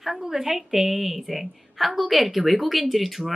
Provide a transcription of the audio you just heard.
한국에 살 때 이제 한국에 이렇게 외국인들이